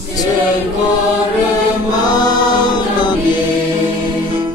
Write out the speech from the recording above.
Chengkorü mangmangye.